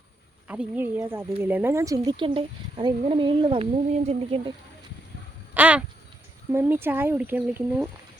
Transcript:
അതിങ്ങനെ വീഴാൻ സാധ്യതയില്ല. എന്നാൽ ഞാൻ ചിന്തിക്കണ്ടേ, അതെങ്ങനെ മേളിൽ വന്നു എന്ന് ഞാൻ ചിന്തിക്കണ്ടേ. ആ മമ്മി ചായ കുടിക്കാൻ വിളിക്കുന്നു.